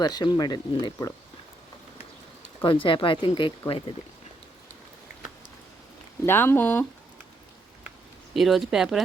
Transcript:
వర్షం పడుతుంది ఇప్పుడు. కొంతసేపు అయితే ఇంకా ఎక్కువ అవుతుంది. దాము, ఈరోజు పేపర్.